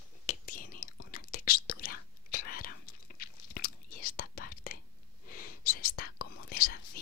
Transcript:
Que tiene una textura rara y esta parte se está como deshaciendo.